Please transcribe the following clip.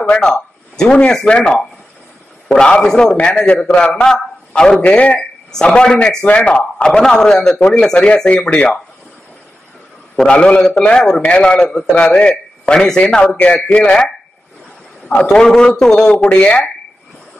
வேணும்? ஜூனியர்ஸ் வேணும். ஒரு ஆபீஸ்ல ஒரு மேனேஜர் இருக்கிறாருன்னா அவருக்கு சபார்டினேட்ஸ் வேணும். அப்பதான் அவர் அந்த தொழிலை சரியா செய்ய முடியும். ஒரு அலுவலகத்துல ஒரு மேலாளர் இருக்கிறாரு, பணி செய்யணும், அவருக்கு கீழே தோள் கொடுத்து உதவக்கூடிய.